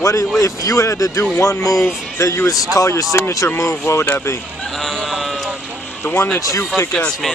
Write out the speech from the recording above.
If you had to do one move that you would call your signature move, what would that be? The one that you kick ass most.